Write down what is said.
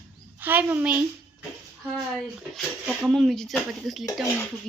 Hi mummy. हाय. हो का, मम्मीची चपाती कसली टम्म फुगली.